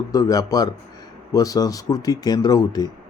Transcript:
व्यापार व सांस्कृतिक केंद्र होते.